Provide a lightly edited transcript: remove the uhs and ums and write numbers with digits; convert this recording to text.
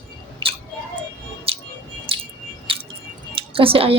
Kasi ayaw.